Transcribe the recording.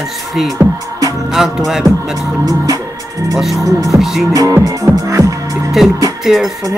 Hands free. Een aantal heb ik met genoegen als groen voorzieningen. Ik teleporteer van.